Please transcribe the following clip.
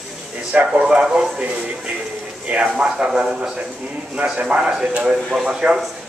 Se ha acordado que a más tardar una semana se dará información.